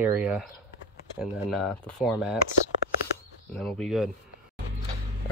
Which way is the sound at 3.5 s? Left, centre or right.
Centre.